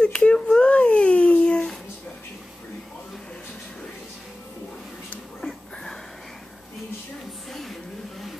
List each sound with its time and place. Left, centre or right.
0.0 s babbling: centre